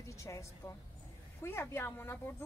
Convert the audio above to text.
Di Cespo. Qui abbiamo una bordura.